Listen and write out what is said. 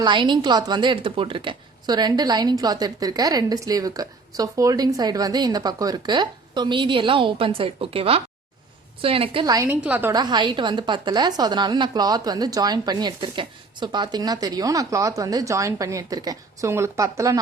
Lining cloth வந்து எடுத்து போட்டிருக்கேன். ஸோ ரெண்டு லைனிங் கிளாத் எடுத்திருக்கேன் ரெண்டு ஸ்லீவுக்கு. So folding side வந்து இந்த பக்கம் இருக்குது. ஸோ மீதி எல்லாம் ஓப்பன் சைடு, ஓகேவா? ஸோ எனக்கு லைனிங் கிளாத்தோட ஹைட் வந்து பத்தலை. ஸோ அதனால நான் கிளாத் வந்து ஜாயின் பண்ணி எடுத்திருக்கேன். ஸோ பார்த்தீங்கன்னா தெரியும், நான் கிளாத் வந்து ஜாயின் பண்ணி எடுத்திருக்கேன். ஸோ உங்களுக்கு பத்தலை.